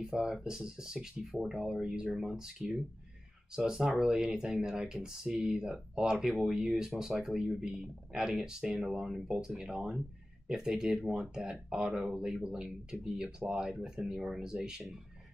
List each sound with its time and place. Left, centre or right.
0.0 s speech: centre